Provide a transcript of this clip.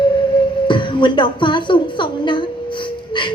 เธอเหมือนดอกฟ้าสูงส่งนะ